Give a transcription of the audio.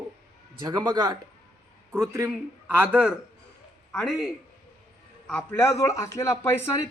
झगमगाट, कृत्रिम आदर आणि आपल्याजवळ असलेला पैसा आणि.